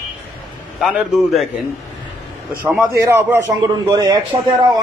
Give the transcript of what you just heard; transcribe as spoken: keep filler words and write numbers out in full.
কানের দুল দেখেন। তো সমাজে এরা অপরাধ সংগঠন করে একসাথে এরা।